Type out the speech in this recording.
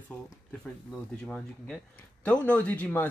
Different little Digimons you can get. Don't know Digimon.